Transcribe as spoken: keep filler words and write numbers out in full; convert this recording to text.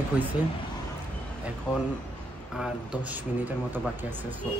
হয়েছে, এখন আর দশ মিনিটের মতো বাকি আছে। সো।